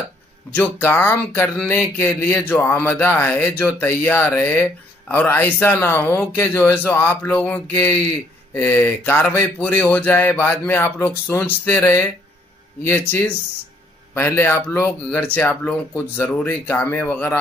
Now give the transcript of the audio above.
जो काम करने के लिए जो आमदा है, जो तैयार है, और ऐसा ना हो कि जो है सो आप लोगों के कार्रवाई पूरी हो जाए, बाद में आप लोग सोचते रहे। ये चीज़ पहले आप लोग, अगरचे आप लोगों को कुछ ज़रूरी कामें वगैरह।